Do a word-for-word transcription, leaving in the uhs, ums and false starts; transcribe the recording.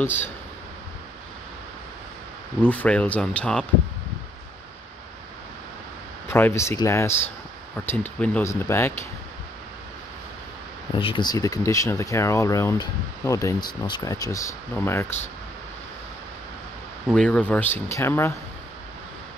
Roof rails on top, privacy glass or tinted windows in the back. As you can see, the condition of the car all round, no dents, no scratches, no marks. Rear reversing camera.